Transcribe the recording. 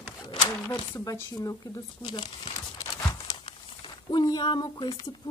Verso bacino, chiedo scusa. Uniamo questi punti.